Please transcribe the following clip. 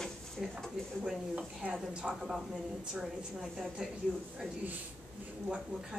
When you had them talk about minutes or anything like that, that you, what kind